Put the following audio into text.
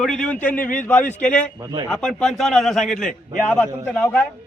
जोडी देऊन त्यांनी 20-22 केले, आपण 55,000 सांगितले. या आबा, तुमचं नाव काय?